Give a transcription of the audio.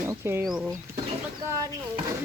โอเคอยู่ อุปกรณ์หนู